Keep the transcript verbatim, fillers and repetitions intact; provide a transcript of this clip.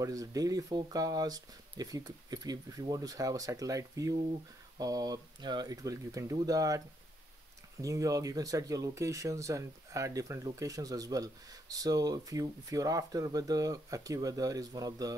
What is the daily forecast. If you if you if you want to have a satellite view, or uh, it will you can do that. New York, you can set your locations and add different locations as well. So if you if you're after weather, AccuWeather is one of the